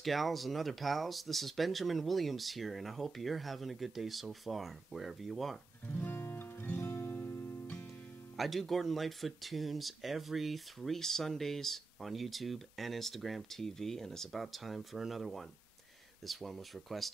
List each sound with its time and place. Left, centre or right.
0.0 s speech: centre
5.9 s music: left
8.4 s speech: centre